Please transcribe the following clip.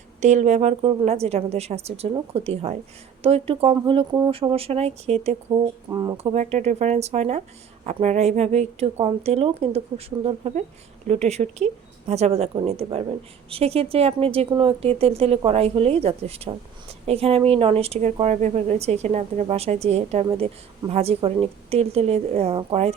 তেল ব্যবহার করব না, যেটা আমাদের স্বাস্থ্যের জন্য ক্ষতি হয়। তো একটু কম হলেও কোনো সমস্যা নাই, খেতে খুব খুব একটা ডিফারেন্স হয় না। আপনারা এইভাবে একটু কম তেলেও কিন্তু খুব সুন্দরভাবে লুটে শুটকি ভাজা ভাজা করে নিতে পারবেন। সেক্ষেত্রে আপনি যে কোনো একটি তেল তেলে কড়াই হলেই যথেষ্ট। এখানে আমি ননস্টিকের কড়াই ব্যবহার করেছি। এখানে আপনারা বাসায় যে এটার মধ্যে ভাজি করেন, তেল তেলে কড়াই।